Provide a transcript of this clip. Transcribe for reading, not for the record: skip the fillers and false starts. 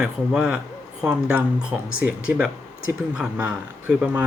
มายความว่าความดังของเสียงที่แบบที่เพิ่งผ่านมาคือประมาณ